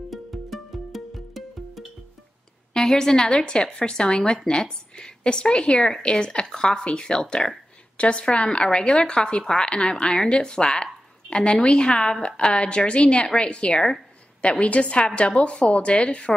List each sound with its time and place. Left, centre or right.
0.1 s music: centre
2.7 s a woman's voice: centre